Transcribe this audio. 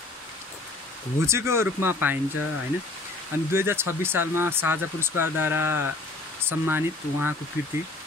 घोचेको रूपमा पाइन्छ हैन। अनि 2026 सालमा साझा पुरस्कारद्वारा सम्मानित उहाँको कृति।